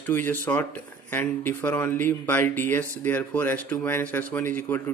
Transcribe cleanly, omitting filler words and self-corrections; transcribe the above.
S2 is a short and differ only by ds, therefore S2 minus S1 is equal to